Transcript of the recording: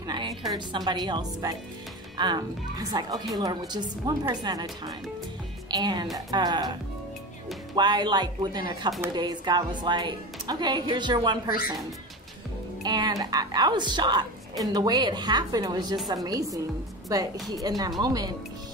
Can I encourage somebody else? But I was like, okay, Lord, with just one person at a time. And why, like within a couple of days, God was like, okay, here's your one person. And I was shocked. And the way it happened, it was just amazing. But he, in that moment,